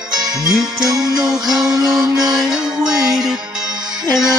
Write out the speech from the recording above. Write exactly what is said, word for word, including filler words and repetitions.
You don't know how long I have waited, and I.